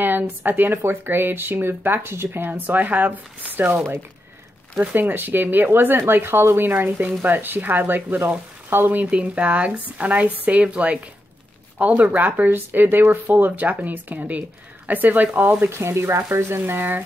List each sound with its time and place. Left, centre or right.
0.0 s speech: right
8.6 s frying: right
9.0 s speech: right
15.6 s speech: right